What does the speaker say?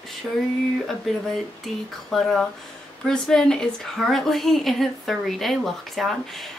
Show you a bit of a declutter. Brisbane is currently in a 3-day lockdown.